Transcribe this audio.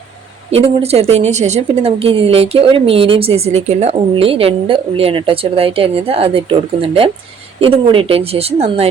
ഇതും കൂടി ചേർത്തതിന് ശേഷം പിന്നെ നമുക്ക് ഇതിലേക്ക് ഒരു മീഡിയം സൈസിലേക്കുള്ള ഉള്ളി, 2 ഉള്ളിയാണ് കേട്ടോ ചെറുതായിട്ട് അരിഞ്ഞത്, അത് ഇട്ട് കൊടുക്കുന്നുണ്ട്. ഇതും കൂടി ഇട്ടതിന് ശേഷം നന്നായിട്ട്